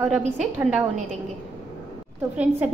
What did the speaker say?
और अब इसे ठंडा होने देंगे। तो फ्रेंड्स, सभी